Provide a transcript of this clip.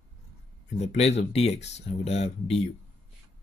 In the place of dx, I would have du.